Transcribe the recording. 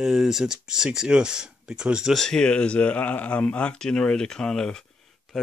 Is it seeks earth, because this here is a arc generator kind of.